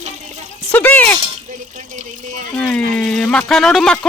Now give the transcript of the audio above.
ಸುಬಿ, ಮಕ್ಕ ನೋಡು ಮಕ್ಕ.